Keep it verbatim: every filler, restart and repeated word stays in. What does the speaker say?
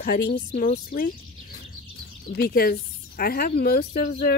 Cuttings mostly, because I have most of the